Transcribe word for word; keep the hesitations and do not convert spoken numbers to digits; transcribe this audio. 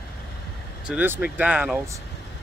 To this McDonald's.